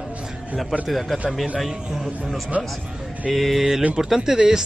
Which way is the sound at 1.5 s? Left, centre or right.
Centre.